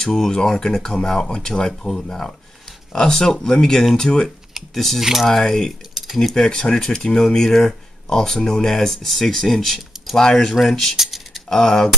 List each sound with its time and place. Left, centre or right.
0.2 s speech: centre
4.7 s speech: centre
10.1 s speech: centre
11.0 s typing: centre
11.4 s speech: centre